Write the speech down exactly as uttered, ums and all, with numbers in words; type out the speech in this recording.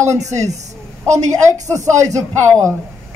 Balances on the exercise of power.